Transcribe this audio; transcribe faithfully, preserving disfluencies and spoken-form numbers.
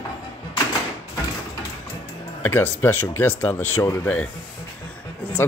I got a special guest on the show today. It's